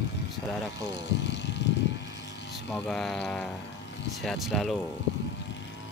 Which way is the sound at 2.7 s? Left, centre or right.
Centre.